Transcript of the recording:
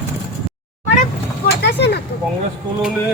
আরে করতেছে না তো। কংগ্রেস কলোনি।